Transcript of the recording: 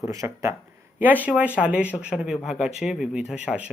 करू शकता. याशिवाय शालेय शिक्षण विभागाचे विविध शासन.